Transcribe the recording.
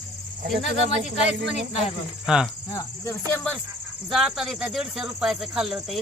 ते नगा माझी काहीच म्हणत नाही बघ. हा, 100 जाताना तर 150 रुपयाचं खाल्लं होतं.